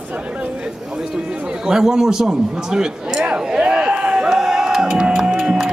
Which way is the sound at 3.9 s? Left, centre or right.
Right.